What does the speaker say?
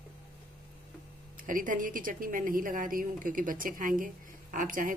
हरी धनिया की चटनी मैं नहीं लगा रही हूँ क्योंकि बच्चे खाएंगे। आप चाहें।